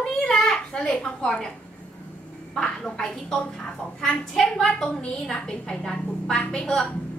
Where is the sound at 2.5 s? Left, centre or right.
Centre.